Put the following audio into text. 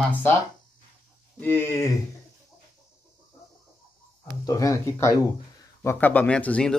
Amassar. E tô vendo aqui caiu o acabamentozinho.